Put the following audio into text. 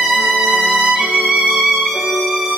(no speech)